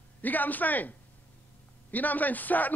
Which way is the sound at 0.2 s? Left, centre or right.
Left.